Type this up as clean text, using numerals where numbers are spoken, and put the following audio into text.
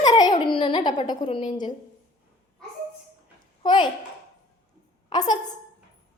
आहे एवढी नटापटा करून एंजल? होय, असंच.